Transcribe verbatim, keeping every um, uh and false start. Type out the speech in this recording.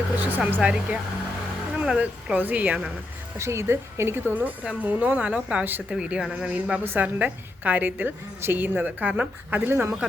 കുറിച്ച് സംസാരിക്കുക, നമ്മളത് ക്ലോസ് ചെയ്യാന്നാണ്. പക്ഷേ ഇത് എനിക്ക് തോന്നുന്നു മൂന്നോ നാലോ പ്രാവശ്യത്തെ വീഡിയോ ആണ് നവീൻ ബാബു സാറിന്റെ കാര്യത്തിൽ ചെയ്യുന്നത്. കാരണം അതിൽ നമുക്ക്.